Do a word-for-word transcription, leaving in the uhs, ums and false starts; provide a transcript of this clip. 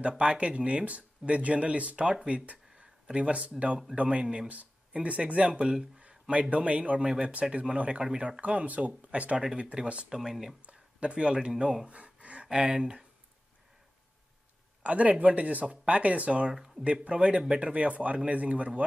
The package names, they generally start with reverse do- domain names. In this example, my domain or my website is manohar academy dot com, so I started with reverse domain name that we already know. And other advantages of packages are they provide a better way of organizing your work.